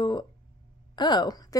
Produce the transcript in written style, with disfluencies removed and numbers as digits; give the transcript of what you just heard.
Oh,